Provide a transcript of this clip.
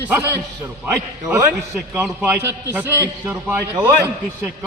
3500 रुपये, 3551 रुपये, 3600 रुपये, 3600.